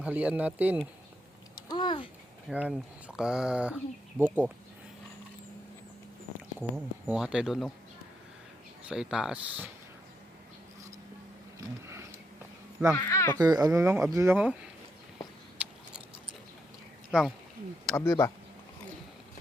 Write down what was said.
Halian natin. Yan, saka buko. Kuha tayo doon, no? Sa itaas. Lang, paki ano lang, abli lang oh. Lang, abli ba?